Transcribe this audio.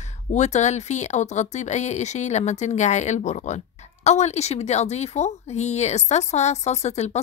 وتغلفيه أو تغطيه بأي إشي لما تنقعي البرغل. أول إشي بدي أضيفه هي الصلصة، صلصة البصل.